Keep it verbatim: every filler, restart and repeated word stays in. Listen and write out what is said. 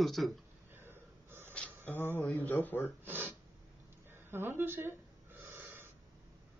Too. Oh, use your fork. I don't do shit.